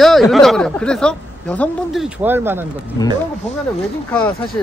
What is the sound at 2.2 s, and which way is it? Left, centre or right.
Speech, centre.